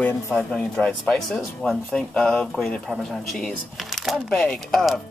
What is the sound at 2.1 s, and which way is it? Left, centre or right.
Speech, centre.